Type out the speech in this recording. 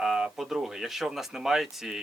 По-друге, якщо в нас немає цієї